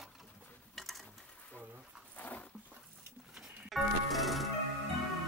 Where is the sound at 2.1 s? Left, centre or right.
Left.